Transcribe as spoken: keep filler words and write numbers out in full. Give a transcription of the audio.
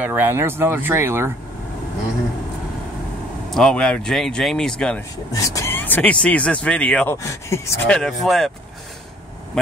Around. There's another mm-hmm. trailer. Mm-hmm. Oh, we have Jamie's gonna shit this pants. If he sees this video, he's gonna oh, yeah. flip.